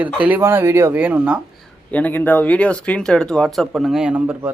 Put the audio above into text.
இது தெளிவான வீடியோ வேணும்னா எனக்கு இந்த வீடியோ ஸ்க்ரீன்ஷாட் எடுத்து வாட்ஸ்அப் பண்ணுங்கள். என் நம்பர் பாருங்கள்.